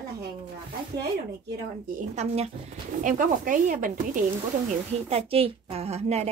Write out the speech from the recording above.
Là hàng tái chế đồ này kia đâu, anh chị yên tâm nha. Em có một cái bình thủy điện của thương hiệu Hitachi, hôm nay.